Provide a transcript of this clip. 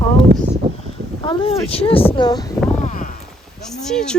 Хаус. Але чесно, Стіч.